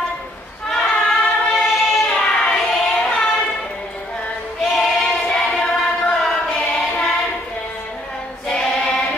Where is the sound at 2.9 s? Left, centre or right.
Left.